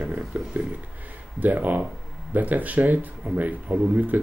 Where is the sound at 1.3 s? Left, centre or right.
Right.